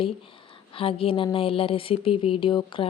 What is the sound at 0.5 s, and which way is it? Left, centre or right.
A woman's voice, left.